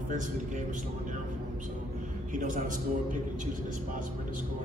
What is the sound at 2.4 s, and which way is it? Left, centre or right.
Speech, right.